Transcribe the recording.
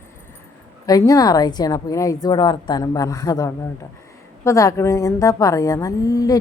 കഴിഞ്ഞ ഞായറാഴ്ചയാണ്. അപ്പോൾ ഇങ്ങനെ ഐസ് ഇവിടെ വർത്താനം പറഞ്ഞു, അതുകൊണ്ടാണ് കേട്ടോ. ഇപ്പോൾ ഇതാക്കണ എന്താ പറയുക, നല്ല.